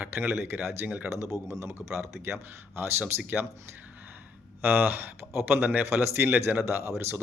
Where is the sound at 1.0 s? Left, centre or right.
Right.